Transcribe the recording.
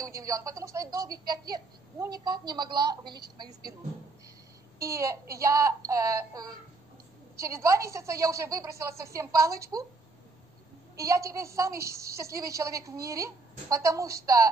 Удивлен, потому что я долгих 5 лет, ну, никак не могла вылечить мою спину. И я через 2 месяца я уже выбросила совсем палочку, и я теперь самый счастливый человек в мире, потому что